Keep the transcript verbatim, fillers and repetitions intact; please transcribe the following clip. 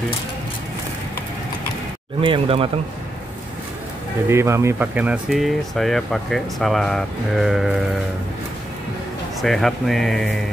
Ini yang udah mateng. Jadi mami pakai nasi, saya pakai salad. Eh, sehat nih.